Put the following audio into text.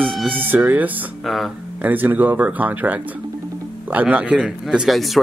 This is serious, and he's gonna go over a contract. I'm not kidding. This guy swears.